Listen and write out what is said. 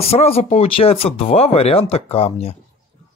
Сразу получается два варианта камня.